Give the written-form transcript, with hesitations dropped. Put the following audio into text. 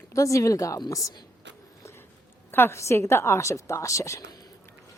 Bu da zibil qabımız. Как всегда aşıb daşır.